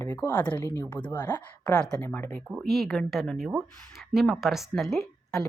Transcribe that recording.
ಅದರಲ್ಲಿ ನೀವು ಬುಧವಾರ ಪ್ರಾರ್ಥನೆ ಮಾಡಬೇಕು. ಈ ಗಂಟನ್ನು ನೀವು ನಿಮ್ಮ ಪರ್ಸ್ನಲ್ಲಿ ಅಲ್ಲಿ.